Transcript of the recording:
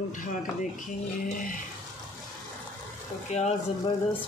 उठा के देखेंगे तो क्या ज़बरदस्त।